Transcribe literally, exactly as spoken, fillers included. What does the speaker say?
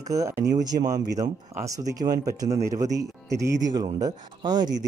അനുയോജ്യമാം വിധം ആസ്വദിക്കുവാൻ പറ്റുന്ന നിരവധി രീതികളുണ്ട്. ആ രീതി.